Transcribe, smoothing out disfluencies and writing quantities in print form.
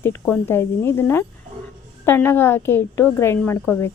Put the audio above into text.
ಇಟ್ಕೊತಾ ಇದ್ದೀನಿ. ಇದನ್ನು ತಣ್ಣಗಾಗಕ್ಕೆ ಇಟ್ಟು ಗ್ರೈಂಡ್ ಮಾಡ್ಕೋಬೇಕು.